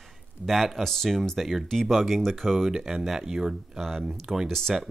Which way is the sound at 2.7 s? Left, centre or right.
Centre.